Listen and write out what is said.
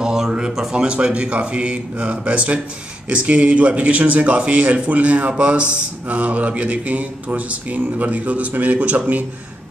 और performance wise भी काफ़ी बेस्ट है। इसके जो एप्लीकेशंस हैं काफ़ी हेल्पफुल हैं आप पास। अगर आप ये देखें, थोड़ी सी स्क्रीन अगर देख रहे हो तो इसमें मैंने कुछ अपनी